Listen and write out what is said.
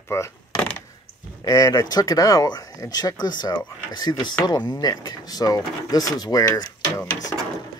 And I took it out, and check this out. I see this little nick. So this is where, let me see.